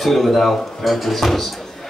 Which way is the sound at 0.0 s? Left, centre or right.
Centre.